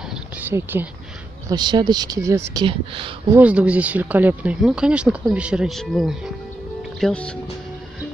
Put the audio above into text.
Тут всякие площадочки детские. Воздух здесь великолепный. Ну, конечно, кладбище раньше было. Пес.